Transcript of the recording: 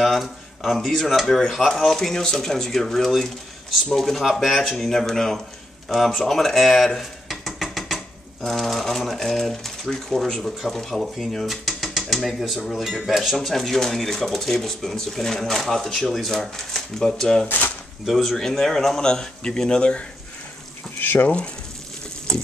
On. These are not very hot jalapenos. Sometimes you get a really smoking hot batch and you never know. So I'm gonna add 3/4 of a cup of jalapenos and make this a really good batch. Sometimes you only need a couple tablespoons depending on how hot the chilies are. But those are in there, and I'm gonna give you another show.